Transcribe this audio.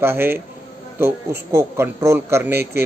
है तो उसको कंट्रोल करने के।